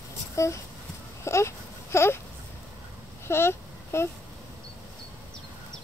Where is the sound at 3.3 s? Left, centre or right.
Left.